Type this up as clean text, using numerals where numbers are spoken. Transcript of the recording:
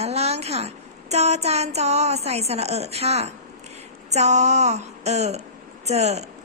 ด้านล่างค่ะ จอจานจอใส่สระเอะค่ะ จอ เอเจอ